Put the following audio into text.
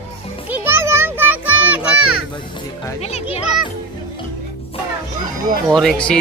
એ વાત ઓલી બાજુ દેખાય છે. और एक.